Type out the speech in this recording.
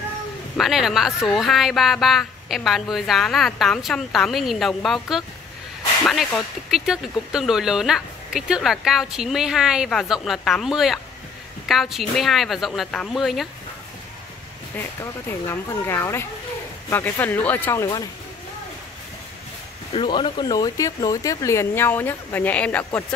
Mã này là mã số 233, em bán với giá là 880.000 đồng bao cước. Mã này có kích thước thì cũng tương đối lớn ạ. Kích thước là cao 92 và rộng là 80 ạ. Cao 92 và rộng là 80 nhá. Đây, các bác có thể ngắm phần gáo đây. Và cái phần lũa ở trong này các bác này. Lũa nó cứ nối tiếp, nối tiếp liền nhau nhá. Và nhà em đã quật rất